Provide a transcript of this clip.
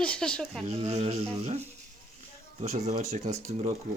Rzeżucha. Rzeżucha. Proszę zobaczyć, jak nas w tym roku